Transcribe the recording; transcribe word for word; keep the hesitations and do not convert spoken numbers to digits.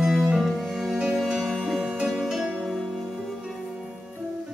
(no speech)